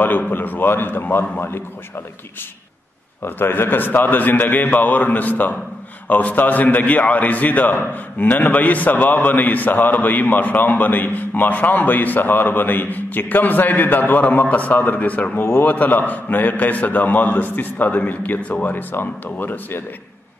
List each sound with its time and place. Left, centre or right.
0.0 s a man's voice: left
3.3 s a man's voice: left